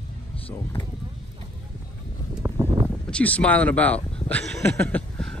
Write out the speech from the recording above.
So, what you smiling about?